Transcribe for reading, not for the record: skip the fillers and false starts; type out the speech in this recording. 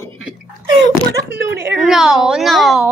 What unknown error? No, no.